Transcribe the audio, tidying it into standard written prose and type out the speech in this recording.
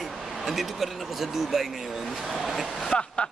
Andito pa rin ako sa Dubai ngayon.